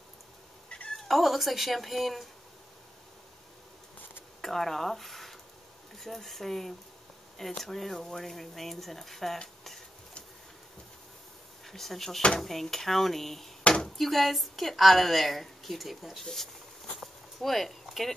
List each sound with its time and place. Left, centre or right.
0.7 s cat: left
0.9 s a woman's voice: centre
4.4 s a woman's voice: centre
11.6 s a woman's voice: centre
13.7 s a sound: centre
13.9 s a woman's voice: centre
17.0 s a sound: centre